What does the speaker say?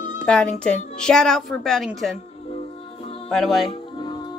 Baddington. Shout out for Baddington, by the way.